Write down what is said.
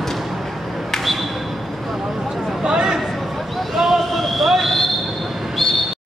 Bravo aslanım, Tahir.